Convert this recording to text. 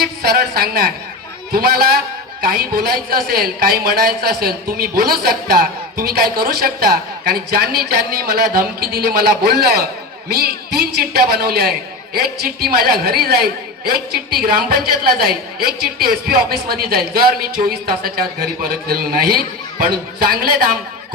सरळ सांगणार, तुम्हाला काही बोलायचं असेल, काही म्हणायचं असेल, तुम्ही बोलू शकता, तुम्ही काय करू शकता. आणि ज्यांनी ज्यांनी मला धमकी दिली, मला बोललं, मी तीन चिठ्ठ्या बनवल्या आहे. एक चिठ्ठी माझ्या घरी जाईल, एक चिठ्ठी ग्रामपंचायतला जाईल, एक चिठ्ठी SP office मध्ये जाईल, जर मी 24 तासाच्या आत घरी परतलेलो नाही. पण चांगले दाम.